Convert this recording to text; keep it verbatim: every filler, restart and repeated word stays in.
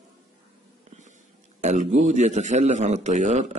الجهد يتخلف عن التيار.